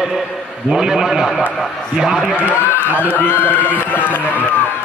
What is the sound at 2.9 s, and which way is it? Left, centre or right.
Speech, left.